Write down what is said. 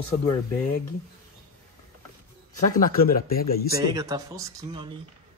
Do airbag. Será que na câmera pega isso? Pega, tá fosquinho ali.